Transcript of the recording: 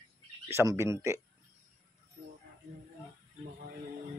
Isang binti. Kumakain ng.